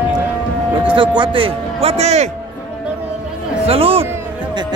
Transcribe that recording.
Creo que está el cuate. ¡Cuate! ¡Salud!